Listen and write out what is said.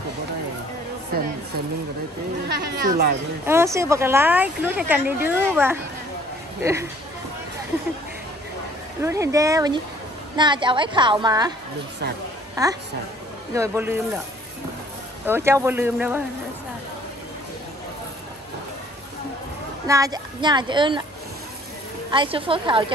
ກໍບໍ່ໄດ້ ແສນໜຶ່ງກໍໄດ້ຕິ ຊື້ຫຼາຍເດ້. ເອີ ຊື້ບັກຫຼາຍ ຫຼຸດໃຫ້ກັນແດ່ເດີວ່າ ຫຼຸດໃຫ້ແດ່ ວັນນີ້ໜ້າຈະເອົາໄອ້ຂາວມາ. ລືມສັກ. ຮະ? ສັກ. ໂດຍ ບໍ່ລືມດອກ. ເອີ ເຈົ້າບໍ່ລືມເດີວ່າ. ໜ້າຈະເອີ້ນອ້າຍໂຊເຟີຂາວເຈ